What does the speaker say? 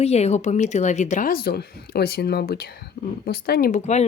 Я його помітила відразу. Ось він, мабуть, останні буквально.